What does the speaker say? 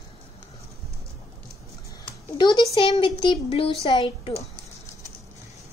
Do the same with the blue side too.